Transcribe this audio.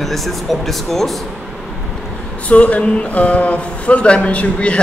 Analysis of discourse. So in first dimension we